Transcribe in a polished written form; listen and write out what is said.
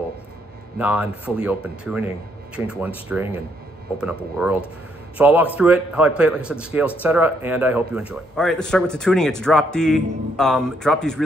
Non-fully open tuning. Change one string and open up a world. So I'll walk through it, how I play it, like I said, the scales, etc., and I hope you enjoy. All right, let's start with the tuning. It's drop D. Drop D is really